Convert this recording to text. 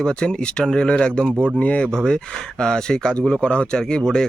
পাচ্ছেন ইস্টার্ন রেলওয়ের একদম বোর্ড নিয়ে এভাবে সেই কাজগুলো করা হচ্ছে আর কি। বোর্ডে।